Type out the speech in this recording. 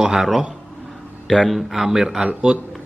Toharoh dan Amir Al-Ud.